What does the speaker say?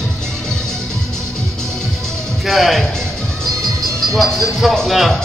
Okay, right to the top now.